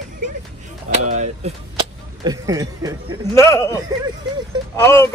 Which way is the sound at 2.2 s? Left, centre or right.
Centre.